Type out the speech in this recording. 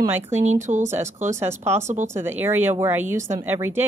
My cleaning tools as close as possible to the area where I use them every day.